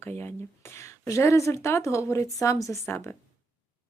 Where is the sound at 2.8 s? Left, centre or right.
Left.